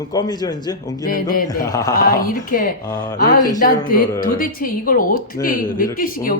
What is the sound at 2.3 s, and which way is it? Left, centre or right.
Speech, left.